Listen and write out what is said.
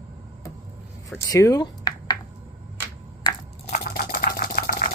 For 2.